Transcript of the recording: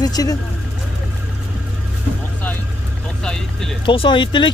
Necha edi? 97lik. 97lik.